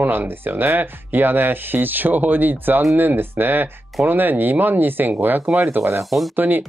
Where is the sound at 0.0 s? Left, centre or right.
Right.